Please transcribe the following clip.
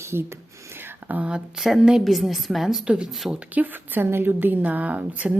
Це не бізнесмен 100%, це не людина, це